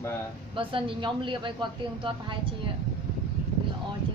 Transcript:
បាទ បើសិនជាខ្ញុំលាបឲ្យគាត់ទៀងទាត់ប្រហែលជាវាល្អជាង។